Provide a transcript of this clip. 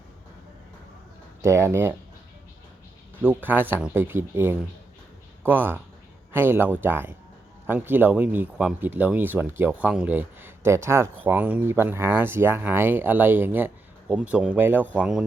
แต่อันเนี้ย ลูกค้าสั่งไปผิดเอง ก็ให้เราจ่าย ทั้งที่เราไม่มีความผิดเราไม่มีส่วนเกี่ยวข้องเลย แต่ถ้าของมีปัญหาเสียหายอะไรอย่างเงี้ย ผมส่งไปแล้วของมัน